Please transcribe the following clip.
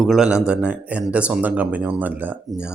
ഗൂഗിളെല്ലാം തന്നെ എന്റെ സ്വന്തം കമ്പനി ഒന്നല്ല. ഞാൻ.